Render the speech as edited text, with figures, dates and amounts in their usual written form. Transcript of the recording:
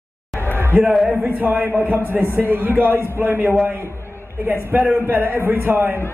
You know, every time I come to this city, you guys blow me away. It gets better and better every time.